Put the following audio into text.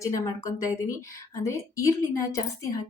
ಮಾಡ್ಕೊತಾ ಇದ್ದೀನಿ. ಅಂದರೆ ಈರುಳ್ಳಿನ ಜಾಸ್ತಿ ಹಾಕಿ.